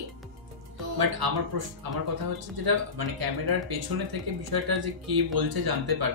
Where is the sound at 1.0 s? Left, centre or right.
Right.